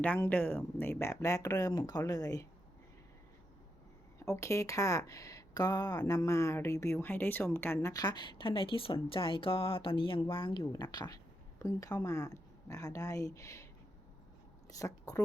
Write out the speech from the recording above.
ดั้งเดิมในแบบแรกเริ่มของเขาเลย โอเคค่ะ ก็นำมารีวิวให้ได้ชมกันนะคะ ท่านใดที่สนใจก็ตอนนี้ยังว่างอยู่นะคะ เพิ่งเข้ามานะคะได้ สักครู่